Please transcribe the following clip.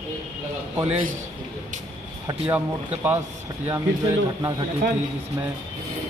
College Hatia मोड़ के पास हटिया में जो एक घटना घटी थी, जिसमें।